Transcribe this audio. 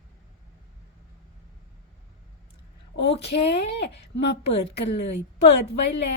โอเค มาเปิดกันเลย เปิดไว้แล้ว